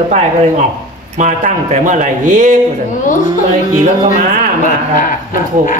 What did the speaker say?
ป้ายก็เลยออกมาตั้งแต่เมื่อไหร่อีก ก็เลยขี่รถเข้ามา มา มันถูก